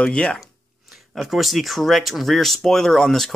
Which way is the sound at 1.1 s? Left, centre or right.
Centre.